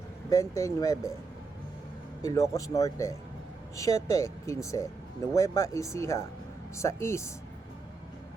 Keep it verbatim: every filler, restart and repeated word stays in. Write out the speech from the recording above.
twenty-nine. Ilocos Norte, seven fifteen. Nueva Ecija, six.